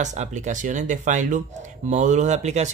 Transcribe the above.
Aplicaciones de Finelub, módulos de aplicaciones.